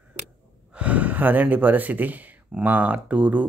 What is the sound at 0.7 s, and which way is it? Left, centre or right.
Speech, right.